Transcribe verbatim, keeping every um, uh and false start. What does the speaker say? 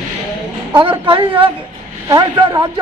अगर कहीं एक ऐसा राज्य।